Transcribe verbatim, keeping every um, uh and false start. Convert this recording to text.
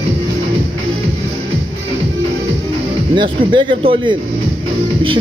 Neskubėk ir tolyn.